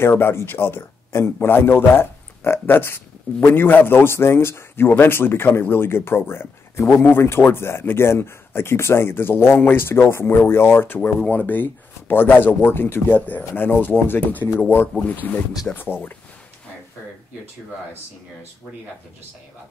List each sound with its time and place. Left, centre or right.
0.0 s a man's voice: left